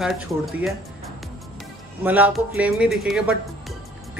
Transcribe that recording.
छोड़ती है, मतलब आपको फ्लेम नहीं दिखेगा बट।